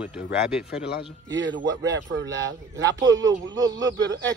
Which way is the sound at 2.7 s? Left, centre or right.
Centre.